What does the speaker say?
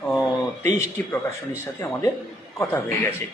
23টি প্রকাশনীর সাথে আমাদের কথা হয়ে গেছে।